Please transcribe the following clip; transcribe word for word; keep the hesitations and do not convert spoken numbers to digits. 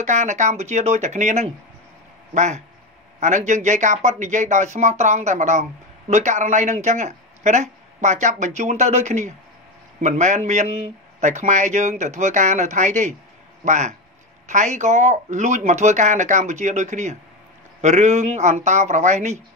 ការនៅកម្ពុជាដូចតែគ្នាហ្នឹង។ បាទ អាហ្នឹងយើងនិយាយការពិត និយាយដោយស្មោះត្រង់តែម្ដង ដោយករណីហ្នឹងអញ្ចឹង ឃើញទេ? បាទ ចាប់បញ្ជូនទៅដូចគ្នា មិនមែនមានតែខ្មែរយើងទៅធ្វើការនៅថៃទេ។ បាទ ថៃក៏លួចមកធ្វើការនៅកម្ពុជាដូចគ្នា។ រឿងអន្តោប្រវេសន៍នេះ។